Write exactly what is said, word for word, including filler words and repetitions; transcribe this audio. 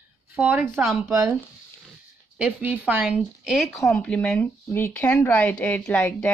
For example, if we find A complement, we can write it like that.